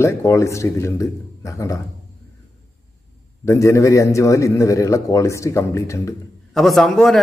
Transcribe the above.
Call history ഇതിലുണ്ട്. കണ്ട, then ജനുവരി 5 മുതൽ ഇന്ന് വരെയുള്ള call history complete ഉണ്ട്. അപ്പോൾ സംഭവം.